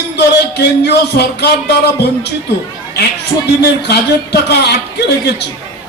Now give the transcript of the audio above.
ধরে কেন্দ্রীয় সরকার দ্বারা বঞ্চিত 100 দিনের কাজের টাকা আটকে রেখেছে।